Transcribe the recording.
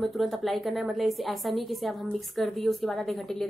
हमें तुरंत अप्लाई करना है, मतलब इसे ऐसा नहीं कि इसे अब हम मिक्स कर दिए उसके बाद आधे घंटे के लिए।